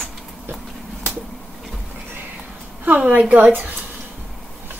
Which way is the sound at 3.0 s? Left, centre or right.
Right.